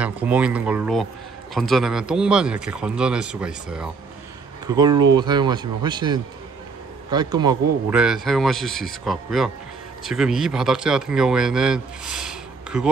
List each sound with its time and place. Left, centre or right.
0.0 s speech: centre